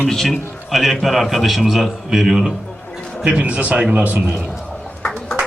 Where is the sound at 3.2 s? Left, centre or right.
Centre.